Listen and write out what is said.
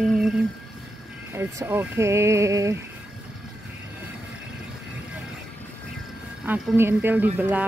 It's okay. Aku ngintil di belakang.